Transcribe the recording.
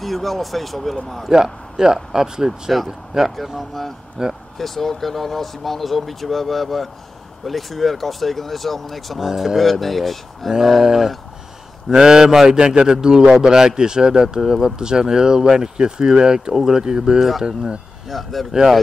Hier wel een feest van willen maken. Ja, absoluut, zeker. Ja. En dan, gisteren ook, en dan als die mannen zo'n beetje we licht vuurwerk afsteken, dan is er allemaal niks aan de hand, gebeurt niks. En dan, Nee, maar ik denk dat het doel wel bereikt is. Hè, want er zijn heel weinig vuurwerk, ongelukken gebeurd. Ja, en, dat heb ik ja,